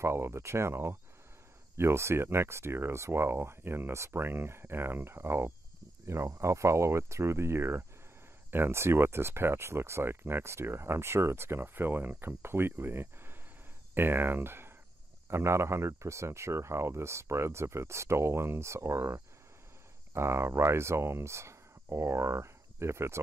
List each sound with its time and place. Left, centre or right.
0.0 s speech: right